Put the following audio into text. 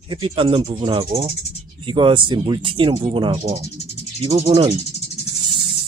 햇빛 받는 부분하고 비가 왔을 때 물 튀기는 부분하고 이 부분은.